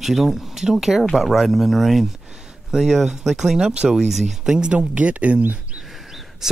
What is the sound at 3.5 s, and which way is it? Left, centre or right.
Speech, centre.